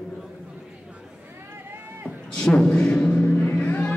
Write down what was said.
Check.